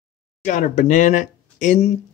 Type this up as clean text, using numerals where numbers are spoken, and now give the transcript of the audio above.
Got our banana in.